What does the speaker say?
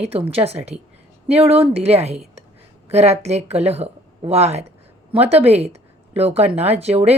तुमच्यासाठी निवडून दिले आहेत. घरातले कलह, वाद, मतभेद लोकांना जेवढे.